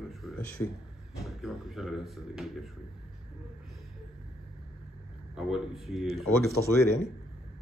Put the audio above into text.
شوي. إيش فيه؟ بحكي معكم شغله هسه، دقيقة شوي. أول شيء اوقف تصوير يعني؟